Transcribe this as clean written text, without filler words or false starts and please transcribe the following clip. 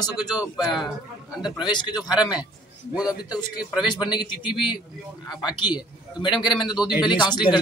के जो अंदर प्रवेश के जो फार्म है वो अभी तक उसके प्रवेश भरने की तिथि भी बाकी है। तो मैडम कह रहे मैंने तो 2 दिन पहले काउंसलिंग कर।